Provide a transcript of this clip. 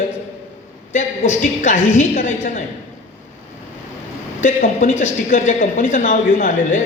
त्या गोष्टी काहीही करायच्या नाही. ते कंपनीचं स्टिकर, ज्या कंपनीचं नाव घेऊन आलेलं आहे.